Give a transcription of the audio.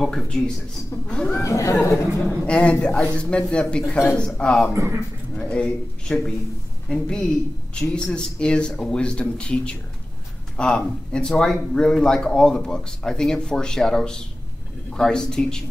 Book of Jesus. And I just meant that because A, should be, and B, Jesus is a wisdom teacher. And so I really like all the books. I think it foreshadows Christ's teaching.